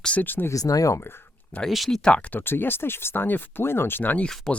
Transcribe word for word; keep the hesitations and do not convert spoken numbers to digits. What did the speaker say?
Toksycznych znajomych? A jeśli tak, to czy jesteś w stanie wpłynąć na nich w